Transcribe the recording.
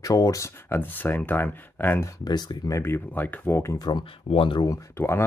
chores at the same time, and basically maybe like walking from one room to